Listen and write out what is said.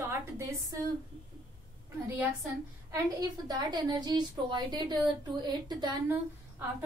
Start this reaction, and if that energy is provided to it, then after